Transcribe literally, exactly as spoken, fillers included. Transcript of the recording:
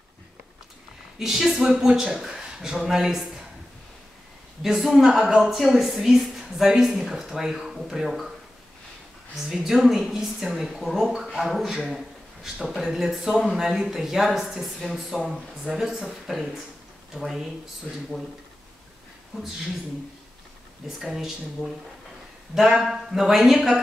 Ищи свой почерк, журналист. Безумно оголтелый свист завистников твоих упрек. Взведенный истинный курок оружия, что пред лицом налито ярости свинцом, зовется впредь твоей судьбой. Путь жизни, бесконечный бой. Да, на войне, как